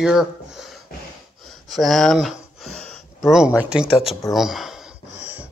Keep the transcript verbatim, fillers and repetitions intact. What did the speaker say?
Here, fan, broom. I think that's a broom.